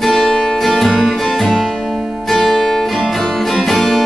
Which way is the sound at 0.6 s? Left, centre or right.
Centre.